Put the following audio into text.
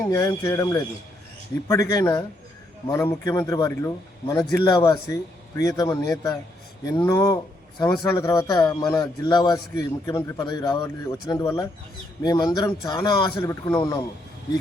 న్యాయం చేయడం లేదు. ఇప్పటికైనా మన ముఖ్యమంత్రి వారిలో మన జిల్లావాసి ప్రియతమ నేత, ఎన్నో సంవత్సరాల తర్వాత మన జిల్లావాసికి ముఖ్యమంత్రి పదవి రావాలి వచ్చినందువల్ల మేమందరం చాలా ఆశలు పెట్టుకుని ఉన్నాము. ఈ